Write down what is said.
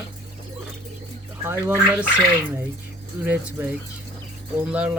Hayvanları sevmek, üretmek, onlarla.